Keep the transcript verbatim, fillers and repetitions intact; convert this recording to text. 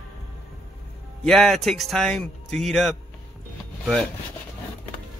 Yeah, it takes time to heat up, but.